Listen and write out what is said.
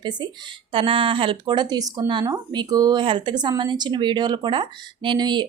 చెప్పేసి తన హెల్ప్ కూడా తీసుకున్నాను. మీకు హెల్త్కి సంబంధించిన వీడియోలు కూడా నేను.